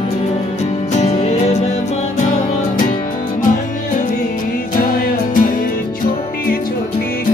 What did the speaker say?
जे मैं मनावां मन भी जाया कर। छोटी छोटी।